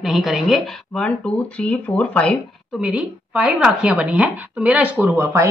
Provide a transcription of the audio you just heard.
नहीं करेंगे। 1 2 3 4 5, तो मेरी 5 राखियाँ बनी हैं, तो मेरा स्कोर हुआ 5।